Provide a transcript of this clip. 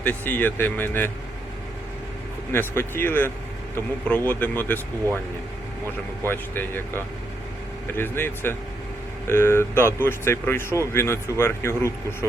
Сіяти ми не схотіли, тому проводимо дискування. Можемо бачити, яка різниця. Да, дощ цей пройшов, він оцю верхню грудку, що